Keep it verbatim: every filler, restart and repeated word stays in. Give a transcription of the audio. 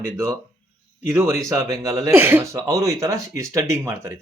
ಇದು ಇದು ಒರಿಸ್ಸಾ ಬೆಂಗಾಲಲ್ಲೇ ಫೇಮಸ್. ಅವರು ಈ ತರ ಈ ಸ್ಟಡ್ಡಿಂಗ್ ಮಾಡ್ತಾರೆ.